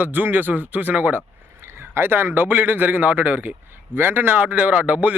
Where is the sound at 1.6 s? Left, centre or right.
Right.